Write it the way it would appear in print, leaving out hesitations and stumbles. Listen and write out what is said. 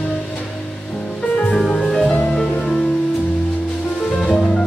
(no speech)